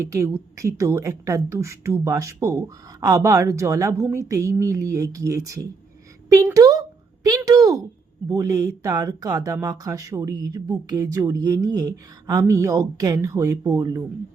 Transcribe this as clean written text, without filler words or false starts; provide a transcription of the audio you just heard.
থেকে উত্থিত একটা দুষ্টু বাষ্প আবার জলাভূমিতেই মিলিয়ে গিয়েছে। পিন্টু, পিন্টু বলে তার কাদামাখা শরীর বুকে জড়িয়ে নিয়ে আমি অজ্ঞান হয়ে পড়লুম।